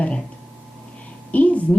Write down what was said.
І.